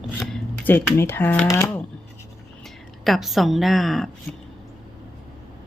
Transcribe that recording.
เจ็ดไม้เท้า กับสองดาบ